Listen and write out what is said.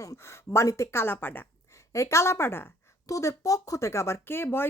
বাণীতে কালাপাড়া। এই কালাপাড়া, তোদের পক্ষ থেকে আবার কে ভয়?